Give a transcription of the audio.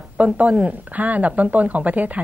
ต้นๆ5อันดับต้นๆของประเทศไทย